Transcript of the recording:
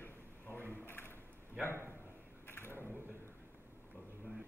How are you? Я работаю. Поздравляю.